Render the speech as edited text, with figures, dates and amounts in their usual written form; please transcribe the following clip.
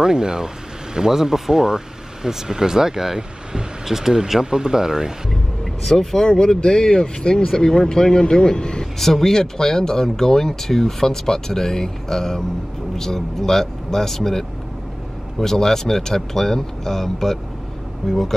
Running now. It wasn't before. It's because that guy just did a jump of the battery. So far, what a day of things that we weren't planning on doing. So we had planned on going to Funspot today. It was a last minute type plan, but we woke